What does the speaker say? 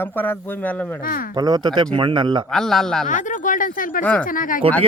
ಸಂಪರಾದ ಭೂಮಿ ಅಲ್ಲ ಮೇಡಮ್. ಫಲವತ್ತತೆ ಮಣ್ಣಲ್ಲ. ಅಲ್ಲ ಅಲ್ಲ ಅಲ್ಲ. ಆದ್ರೂ ಗೋಲ್ಡನ್ ಸಾಯಿಲ್ ಬಳಸಿ ಚೆನ್ನಾಗಿ. ಕೊಟ್ಟಿಗೆ.